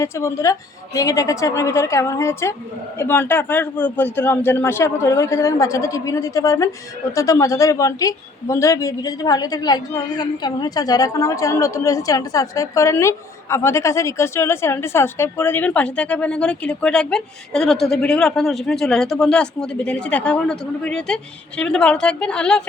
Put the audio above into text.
হয়েছে বন্ধুরা, ভেঙে দেখাচ্ছে আপনার ভিতরে কেমন হয়েছে। এই বনটা আপনার পবিত্র রমজান মাসে আপনার তৈরি করে খেতে পারবেন, বাচ্চাদের টিফিনও দিতে পারবেন। অত্যন্ত মজাদার এই বনটি। বন্ধুরা, ভিডিও যদি ভালো লাগে থাকে লাইক দিন, কেমন হয়েছে। আর যারা এখন আমার চ্যানেল নতুন রয়েছে, চ্যানেলটা সাবস্ক্রাইব করেননি, আপনাদের কাছে রিকোয়েস্ট হলো চ্যানেলটি সাবস্ক্রাইব করে দেবেন, পাশে থাকা বেল আইকনে ক্লিক করে রাখবেন, যাতে নতুন নতুন ভিডিওগুলো আপনাদের নোটিফিকেশন চলে আসে। তো বন্ধু, আজকের মতো বিদায় নিচ্ছি, দেখা হবে নতুন কোনো ভিডিওতে। সেই পর্যন্ত ভালো থাকবেন, আল্লাহ হাফেজ।